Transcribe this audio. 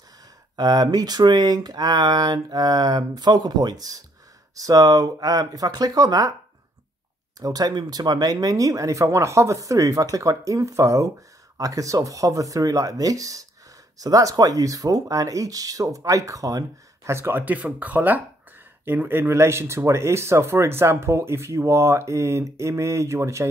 metering, and focal points. So if I click on that, it'll take me to my main menu. And if I want to hover through, if I click on info, I could sort of hover through it like this. So that's quite useful. And each sort of icon has got a different color in relation to what it is. So for example, if you are in image, you want to change